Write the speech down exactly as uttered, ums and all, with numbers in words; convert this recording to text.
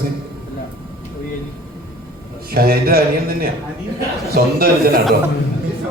എന്റെ അനിയൻ തന്നെയാ, സ്വന്തം അനുജനാട്ടോ.